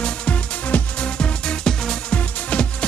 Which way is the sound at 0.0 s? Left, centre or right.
Left.